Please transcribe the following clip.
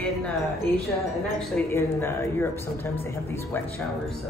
In Asia and actually in Europe, sometimes they have these wet showers. So.